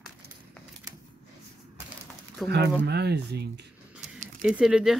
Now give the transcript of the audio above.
Pour moi. Amazing. Et c'est le dernier.